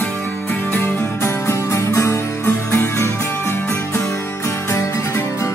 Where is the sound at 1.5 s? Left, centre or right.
Left.